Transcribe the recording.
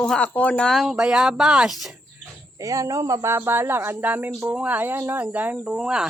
Kuha ako ng bayabas. Ayan o, mababa lang. Ang daming bunga. Ayan o, ang daming bunga.